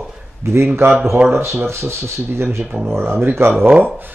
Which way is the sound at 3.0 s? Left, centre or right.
Right.